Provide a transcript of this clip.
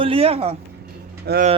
Олега.